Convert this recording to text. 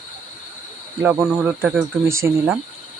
লবণ হলুদটাকে একটু মিশিয়ে নিলাম।